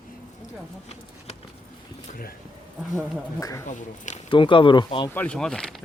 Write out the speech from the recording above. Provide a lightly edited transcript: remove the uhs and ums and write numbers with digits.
그래. 똥값으로. 똥값으로. 아, 빨리 정하자.